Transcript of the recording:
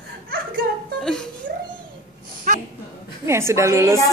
Ini yang sudah lulus.